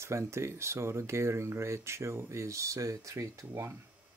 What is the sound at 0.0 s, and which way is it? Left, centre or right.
Speech, right.